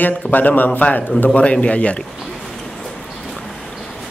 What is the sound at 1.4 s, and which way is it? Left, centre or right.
Speech, left.